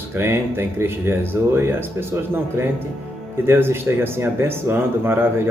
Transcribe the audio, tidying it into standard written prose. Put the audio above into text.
Crentes em Cristo Jesus e as pessoas não crentes, que Deus esteja assim abençoando maravilhosamente.